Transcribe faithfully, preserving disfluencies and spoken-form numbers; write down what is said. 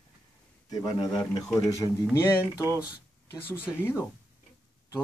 Te van a dar mejores rendimientos. ¿Qué ha sucedido?